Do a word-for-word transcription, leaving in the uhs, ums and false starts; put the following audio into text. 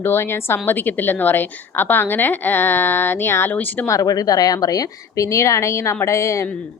കൊണ്ടുപോകാൻ ഞാൻ സമ്മതിക്കത്തില്ലെന്ന് പറയും. അപ്പോൾ അങ്ങനെ നീ ആലോചിച്ചിട്ട് മറുപടി പറയാൻ പറയും. പിന്നീടാണെങ്കിൽ നമ്മുടെ.